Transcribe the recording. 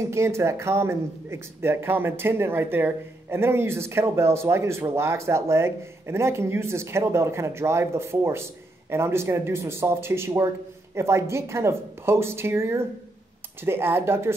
Into that common tendon right there. And then I'm gonna use this kettlebell so I can just relax that leg. And then I can use this kettlebell to kind of drive the force. And I'm just gonna do some soft tissue work. If I get kind of posterior to the adductor,